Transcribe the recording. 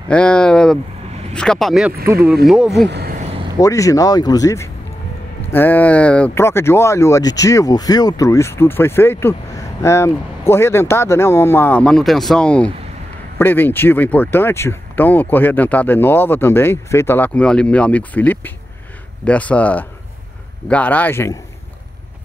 Escapamento tudo novo, original inclusive. Troca de óleo, aditivo, filtro, isso tudo foi feito. Correia dentada, né? Uma manutenção preventiva importante. Então a correia dentada é nova também, feita lá com meu amigo Felipe, dessa garagem.